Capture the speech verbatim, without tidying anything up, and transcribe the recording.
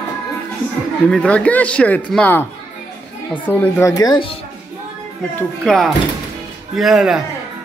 היא מתרגשת, מה? אסור להתרגש? מתוקה. יאללה.